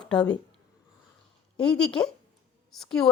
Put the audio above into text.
হবে। এইদিকে।